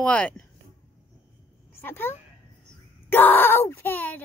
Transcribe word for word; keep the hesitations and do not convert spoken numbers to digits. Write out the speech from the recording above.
What? Step pedal? Go pedal!